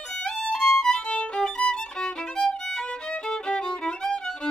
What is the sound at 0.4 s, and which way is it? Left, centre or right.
Violin, centre.